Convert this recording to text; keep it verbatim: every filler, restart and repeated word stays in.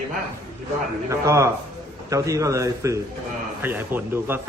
แล้วก็เจ้าที่ก็เลยสืบขยายผลดูก็